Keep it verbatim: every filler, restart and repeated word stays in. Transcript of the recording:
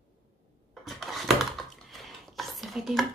Și să vedem.